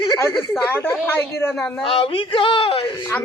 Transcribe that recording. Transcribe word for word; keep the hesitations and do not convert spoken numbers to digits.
আচ্ছা চাটা খাই কিরা না না? আমি খাই।